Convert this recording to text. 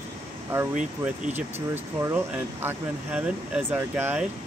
Our week with Egypt Tours Portal and Ahmed Hamed as our guide.